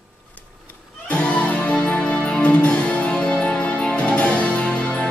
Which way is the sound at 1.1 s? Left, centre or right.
Centre.